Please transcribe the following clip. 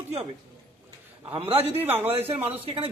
কি হবে? আমরা যদি বাংলাদেশের মানুষকে এখানে।